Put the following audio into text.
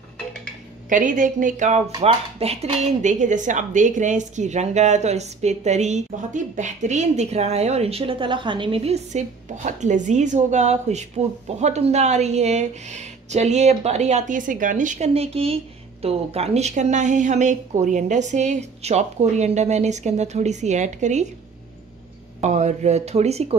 करी देखने का वाह बेहतरीन। देखिए जैसे आप देख रहे हैं इसकी रंगत और इस पे तरी बहुत ही बेहतरीन दिख रहा है और इंशाअल्लाह ताला खाने में भी इससे बहुत लजीज होगा। खुशबू बहुत उम्दा आ रही है। चलिए अब बारी आती है इसे गार्निश करने की। तो गार्निश करना है हमें कोरिएंडर से। चॉप कोरिएंडर मैंने इसके अंदर थोड़ी सी ऐड करी और थोड़ी सी।